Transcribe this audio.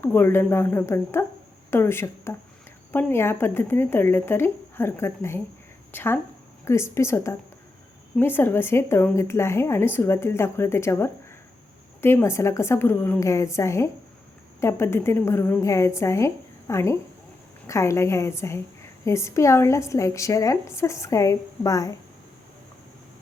Golden brown होईपर्यंत तळू शकता, पण या पद्धतीने तळले तरी हरकत नाही, छान क्रिस्पीच होतात. मी सर्वच हे तळून घेतलं आहे आणि सुरुवातीला दाखवलं त्याच्यावर ते मसाला कसा भरभरून घ्यायचा आहे त्या पद्धतीने भरभरून घ्यायचा आहे आणि खायला घ्यायचं आहे. रेसिपी आवडल्यास like, share and subscribe. Bye.